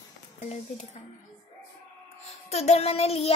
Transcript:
Colour भी दिखाना। तो इधर मैंने लिया।